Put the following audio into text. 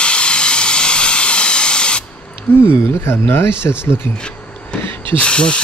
Ooh, look how nice that's looking. Just flush.